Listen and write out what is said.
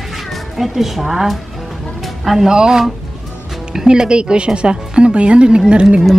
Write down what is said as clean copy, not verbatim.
Ito siya. Ano? Nilagay ko siya sa, ano ba yan? Rinig na rinig naman.